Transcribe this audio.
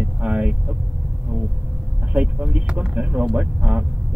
I hope. So aside from this concern, Robert,